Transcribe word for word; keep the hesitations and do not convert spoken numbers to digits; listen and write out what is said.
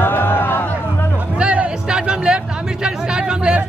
Sir, start from left. Aamir sir, start from left.